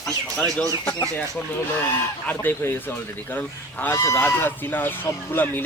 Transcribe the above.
সকালে জল দিচ্ছি, কিন্তু এখন হলো অর্ধেক হয়ে গেছে অলরেডি, কারণ হাঁস, রাজহাঁস, চীনা হাঁস সবগুলা মিলে।